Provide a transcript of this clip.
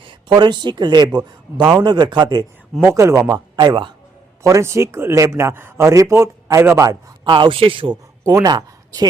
Forensic lab Bhavnagar ખાતે મોકલવામાં આવ્યા. ફોરેન્સિક લેબના રિપોર્ટ આવ્યા બાદ આ અવશેષો કોના છે?